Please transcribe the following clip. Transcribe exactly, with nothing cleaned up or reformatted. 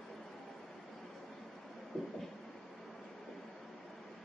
(no speech)